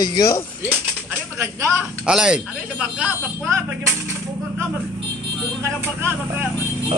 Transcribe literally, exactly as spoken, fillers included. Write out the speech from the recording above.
Go. Eh, ano maganda? Alay. Ano sa bangka, bakwa, pag yung bukang ka, mag bukang ka ng bangka, mag.